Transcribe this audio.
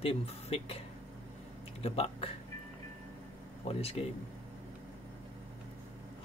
Team fix the bug for this game.